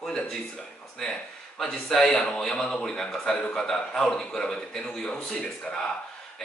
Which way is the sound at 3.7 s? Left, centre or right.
Centre.